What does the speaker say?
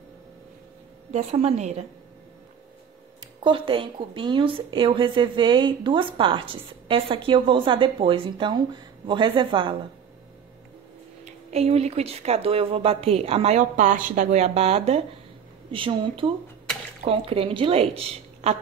Dessa maneira. Cortei em cubinhos, eu reservei duas partes. Essa aqui eu vou usar depois, então vou reservá-la. Em um liquidificador eu vou bater a maior parte da goiabada junto com o creme de leite.